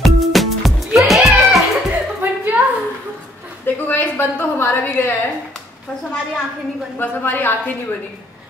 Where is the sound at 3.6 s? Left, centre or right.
Left.